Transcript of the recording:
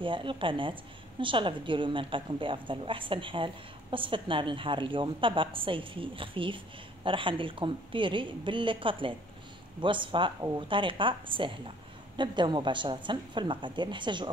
القناة. ان شاء الله فيديو اليوم نلقاكم بافضل وأحسن حال. وصفتنا لنهار اليوم طبق صيفي خفيف، راح ندير لكم purée بال côtelettes بوصفه وطريقه سهلة. نبداو مباشرة في المقادير. نحتاج.